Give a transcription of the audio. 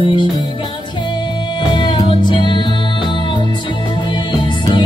He got held down to his.